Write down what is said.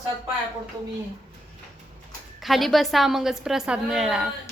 सात पाया पडतो मी. खाली बसा, मगच प्रसाद मिळणार.